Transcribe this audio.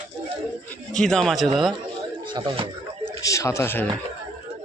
কি দাম আছে দাদা? 27,000। 27,000।